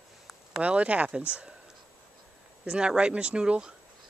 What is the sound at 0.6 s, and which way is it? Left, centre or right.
Speech, right.